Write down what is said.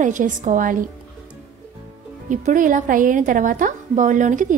Fry చేసుకోవాలి. ఇప్పుడు ఇలా ఫ్రై అయిన తర్వాత బౌల్లోనికి